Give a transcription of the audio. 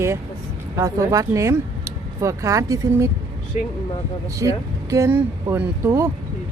Also was nehmen? Für Kahn, die sind mit Schinken mag er doch, Chicken und du?